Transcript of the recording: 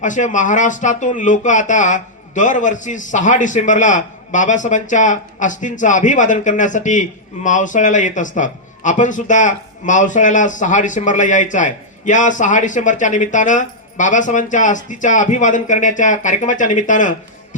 असे महाराष्ट्रातून लोक आता दरवर्षी 6 डिसेंबरला बाबासाहेबांच्या अस्थींचं अभिवादन करण्यासाठी मावसाळ्याला येत असतात. आपण सुद्धा मावसाळ्याला 6 डिसेंबरला यायचं आहे. या 6 डिसेंबरच्या निमित्तानं, बाबासाहेबांच्या अस्थीच्या अभिवादन करण्याच्या कार्यक्रमाच्या निमित्तानं.